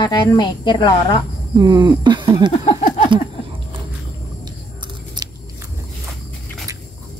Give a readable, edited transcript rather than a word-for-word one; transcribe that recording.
Kakean mikir lorok.